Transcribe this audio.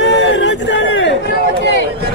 రాజధాని.